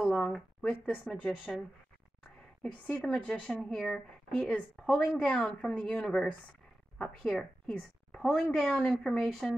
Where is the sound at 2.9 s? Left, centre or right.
Centre.